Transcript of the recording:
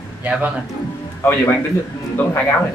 Dạ vâng ạ. Thôi vậy bạn tính cho Tuấn hai cái áo này.